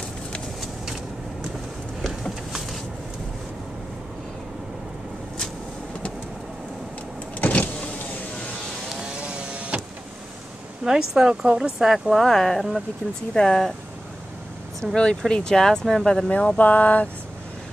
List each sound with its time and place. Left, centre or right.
2.0 s a sound: centre
7.3 s power windows: left
8.8 s power windows: centre
10.8 s speech: centre
11.8 s speech: centre
15.0 s speech: centre
16.3 s a sound: left